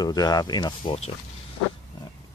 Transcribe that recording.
So they have enough water.